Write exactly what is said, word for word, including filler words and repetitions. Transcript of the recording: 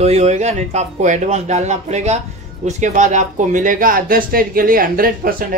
तो ही होएगा, नहीं तो आपको एडवांस डालना पड़ेगा। उसके बाद आपको मिलेगा। अदर स्टेट के लिए हंड्रेड परसेंट।